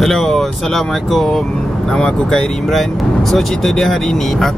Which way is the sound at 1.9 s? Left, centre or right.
Centre.